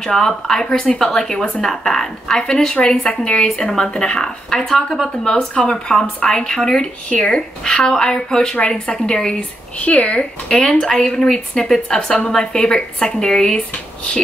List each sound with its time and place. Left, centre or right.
0.0 s speech: centre
9.8 s speech: left
10.8 s speech: centre